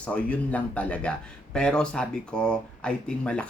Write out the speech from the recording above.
So, yun lang talaga. Pero sabi ko, I think malakas